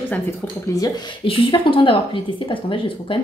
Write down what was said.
Ça me fait trop trop plaisir et je suis super contente d'avoir pu les tester parce qu'en fait je les trouve quand même.